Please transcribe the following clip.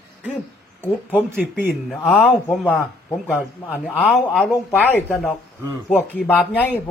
คือกุดผมสิปีน เอา ผมว่า ผมก็อันนี้ เอาลงไปซั่นดอก พวกขี้บาปใหญ่